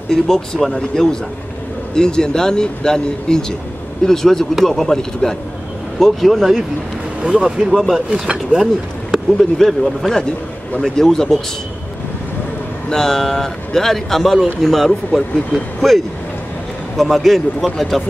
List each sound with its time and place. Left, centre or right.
0.1 s speech: centre
7.2 s speech: centre
9.4 s speech: centre
12.9 s speech: centre